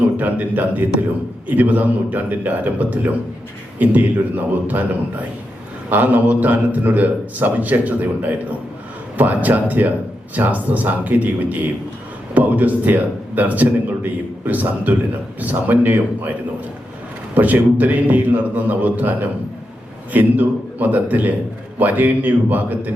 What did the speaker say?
നൂറ്റാണ്ടിന്റെ അന്ത്യത്തിലും 20-ാം നൂറ്റാണ്ടിന്റെ ആരംഭത്തിലും ഇന്ത്യയിലൊരു നവോത്ഥാനമുണ്ടായി. ആ നവോത്ഥാനത്തിനൊരു സവിശേഷതയുണ്ടായിരുന്നു. പാശ്ചാത്യ ശാസ്ത്ര സാങ്കേതിക വിദ്യയും പൗരസ്ത്യ ദർശനങ്ങളുടെയും ഒരു സന്തുലനം, ഒരു സമന്വയമായിരുന്നു അത്. പക്ഷേ ഉത്തരേന്ത്യയിൽ നടന്ന നവോത്ഥാനം ഹിന്ദു മതത്തിലെ വരേണ്യ വിഭാഗത്തിന്റെ